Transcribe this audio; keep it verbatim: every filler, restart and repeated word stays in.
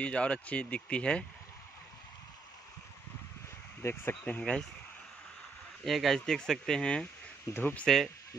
चीज़ और अच्छी दिखती है, देख सकते हैं गाइस। ये गाइस देख सकते हैं धूप से।